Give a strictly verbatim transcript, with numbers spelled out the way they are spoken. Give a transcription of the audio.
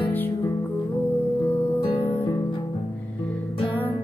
Bersyukur.